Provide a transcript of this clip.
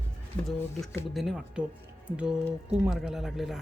जो दुष्टबुद्धीने वागतो, जो कुमार्गाला लागलेला.